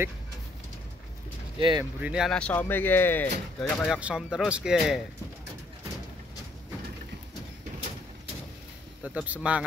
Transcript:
Ye, mburine ana some ke. Doyok-oyok som terus ke. Tetap semangat.